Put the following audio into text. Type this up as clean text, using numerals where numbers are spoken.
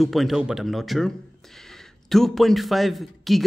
2.0, but I'm not sure. 2.5 GB.